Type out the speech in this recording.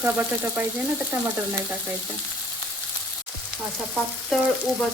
का बटाटा पाहिजे ना, तर टमाटर नाही टाकायचा. असा पातळ उभा.